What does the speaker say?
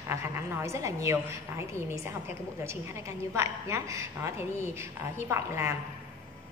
Khả năng nói rất là nhiều. Đấy, thì mình sẽ học theo cái bộ giáo trình HK như vậy nhá. Đó, thế thì hy vọng là.